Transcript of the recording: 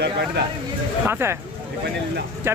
कहाँ से आए? क्या?